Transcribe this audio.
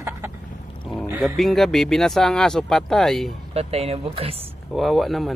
Oh, gabing-gabi, binasa ang aso, patay. Patay na bukas. Kawawa naman.